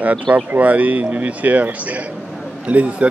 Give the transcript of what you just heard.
Trois voiries judiciaires législatives.